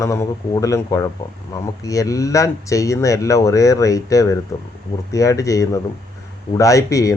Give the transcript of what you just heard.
നമുക്ക് കൂടുതലും കുഴപ്പം. നമുക്ക് എല്ലാം ചെയ്യുന്ന എല്ലാം ഒരേ റേറ്റേ വരത്തുള്ളൂ. വൃത്തിയായിട്ട് ചെയ്യുന്നതും ഉടായിപ്പ് ചെയ്യുന്നതും.